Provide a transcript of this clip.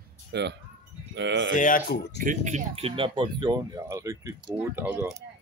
Ja. Sehr gut. Kinderportion, ja, richtig gut. Also.